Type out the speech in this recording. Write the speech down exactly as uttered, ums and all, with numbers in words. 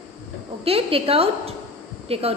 Okay, take out, take out.